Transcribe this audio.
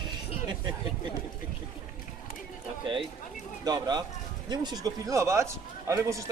Okej, dobra. Nie musisz go pilnować, ale możesz.